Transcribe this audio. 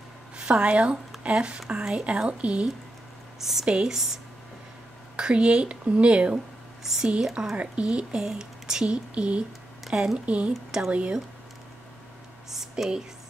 File, F-I-L-E, space, create new, C-R-E-A-T-E-N-E-W, space.